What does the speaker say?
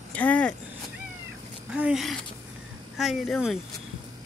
Cat. Hi. How you doing?